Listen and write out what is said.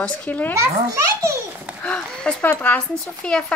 Roskilde, ikke? Pas på adressen, Sofia.